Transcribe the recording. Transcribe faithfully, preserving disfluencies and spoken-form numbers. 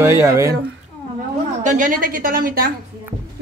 Ella, ve. Don Johnny te quitó la mitad.